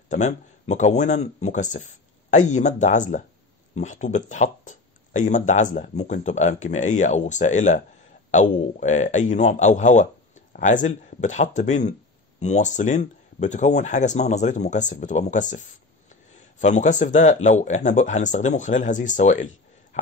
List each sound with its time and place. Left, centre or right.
0.1 s speech: left